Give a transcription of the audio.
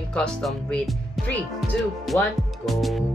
Custom breed. 3, 2, 1, go!